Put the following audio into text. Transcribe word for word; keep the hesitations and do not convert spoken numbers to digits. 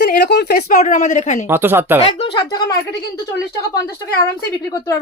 এরকম face powder আমাদের এখানে মাত্র সাত টাকা। একদম সাত টাকা। মার্কেটে কিন্তু চল্লিশ টাকা, পঞ্চাশ টাকা আরামসে বিক্রি করতে পারবেন।